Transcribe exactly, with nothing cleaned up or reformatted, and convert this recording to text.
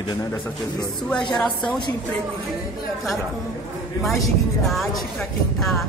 Né, dessas pessoas. Isso é geração de emprego e renda, é claro, com mais dignidade para quem está.